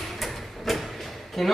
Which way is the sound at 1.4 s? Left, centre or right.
Centre.